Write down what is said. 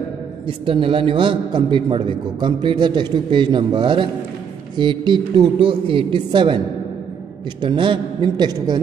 ಇಷ್ಟನ್ನೆಲ್ಲ ನೀವು ಕಂಪ್ಲೀಟ್ ಮಾಡಬೇಕು. Complete the text book page number 82 to 87. ಇಷ್ಟನ್ನು ನಿಮ್ಮ ಟೆಕ್ಸ್ಟ್ ಬುಕ್ಕಲ್ಲಿ.